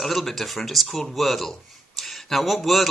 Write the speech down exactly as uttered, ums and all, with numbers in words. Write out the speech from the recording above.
A little bit different. It's called Wordle. Now, what Wordle